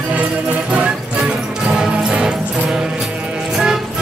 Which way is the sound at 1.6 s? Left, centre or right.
Centre.